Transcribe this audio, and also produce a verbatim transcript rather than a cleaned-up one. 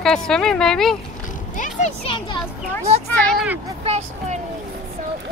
Go swimming, baby. This is Chantel's first time at the freshwater salt.